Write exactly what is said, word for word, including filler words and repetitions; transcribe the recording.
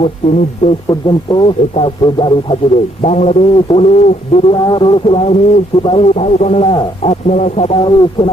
পরবর্তী নির্দেশ পর্যন্ত এই কারফিউ জারি থাকিবে। বাংলাদেশ পুলিশ, বিডিআর, বাহিনীর সিপাহী ভাই বোনেরা, আপনারা সবাই।